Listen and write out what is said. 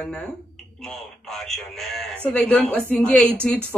Eh? More of passion, eh. So they don't wasiingie into it for.